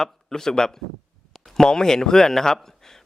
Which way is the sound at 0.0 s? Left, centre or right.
Centre.